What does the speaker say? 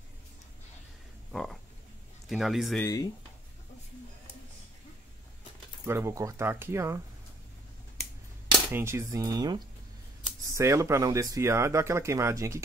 Ó, finalizei. Agora eu vou cortar aqui, ó. Rentezinho. Selo pra não desfiar. Dá aquela queimadinha aqui.